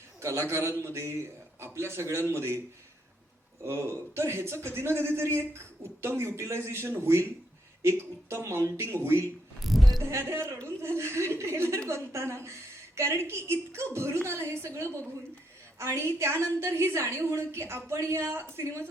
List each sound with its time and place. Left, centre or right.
0.2 s a woman's voice: right
3.6 s a woman's voice: right
9.6 s a sound: centre
10.1 s a woman's voice: right